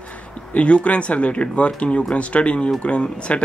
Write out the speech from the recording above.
Ukraine से related, work in Ukraine, study in Ukraine, settle.